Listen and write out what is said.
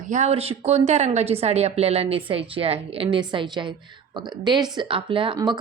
ह्या वर्षी कोणत्या रंगाची साडी आपल्याला नेसायची आहे? मग देश आपल्या मकर.